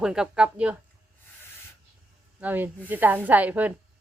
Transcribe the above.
เพิ่นกับอยู่ เนาะวินสิตามใส่เพิ่น